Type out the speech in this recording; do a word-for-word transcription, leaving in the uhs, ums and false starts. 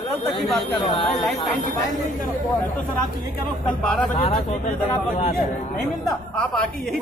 कल तक की बात कर रहा हूँ मैं, लाइफ टाइम की बात नहीं कर रहा हूँ। मैं तो सर आपसे ये कह रहा हूँ, कल बारह बजे तक, एक बजे तक आप वक्त दीजिए, नहीं मिलता आप आके यही।